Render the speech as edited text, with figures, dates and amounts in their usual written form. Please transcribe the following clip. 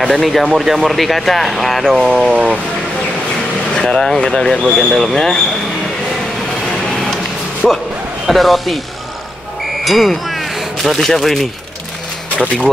Ada nih jamur-jamur di kaca. Waduh. Sekarang kita lihat bagian dalamnya. Wah, ada roti. Roti siapa ini? Roti gua.